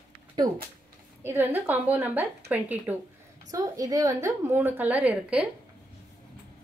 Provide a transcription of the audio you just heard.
2. இது வந்து combo number 22. So இது வந்து 3 கலர் இருக்குது.